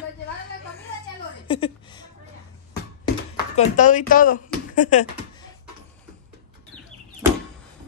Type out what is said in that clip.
Con todo y todo.